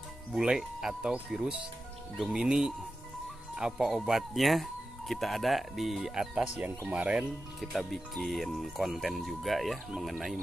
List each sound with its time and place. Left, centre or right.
0.3 s speech: centre
6.9 s speech: centre
7.7 s speech: centre